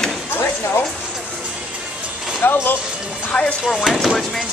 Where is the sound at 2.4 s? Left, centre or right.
Left.